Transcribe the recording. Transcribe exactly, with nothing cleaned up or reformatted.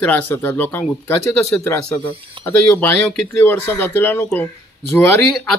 त्रास जातात लोकांक, उदकाचे कशे त्रास जातात. आतां ह्यो बांयो कितलीं वर्सां जातल्यो न्हू, जुवारी.